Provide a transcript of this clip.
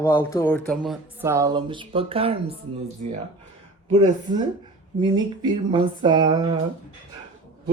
Kahvaltı ortamı sağlamış. Bakar mısınız ya? Burası minik bir masa.